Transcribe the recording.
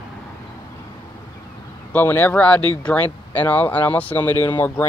But whenever I do Grand, and I'm also going to be doing more Grand